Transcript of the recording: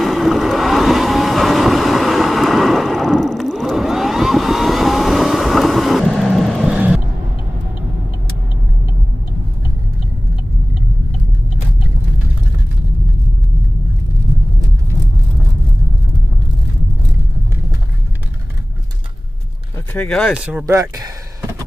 Okay guys, so we're back.